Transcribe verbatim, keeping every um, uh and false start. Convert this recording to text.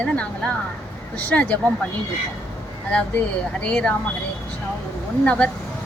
தான் நாங்களாம் கிருஷ்ண ஜபம் பண்ணிட்டு இருக்கோம். அதாவது ஹரே ராம ஹரே கிருஷ்ணா ஒரு ஒன் ஹவர்.